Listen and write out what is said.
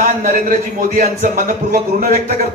नरेंद्रजी मोदी यांचं मनपूर्वक ऋण व्यक्त करतो.